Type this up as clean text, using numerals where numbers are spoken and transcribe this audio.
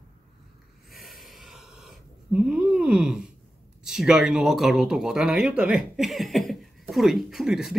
違いのわかる男だな言ったね。古いですね。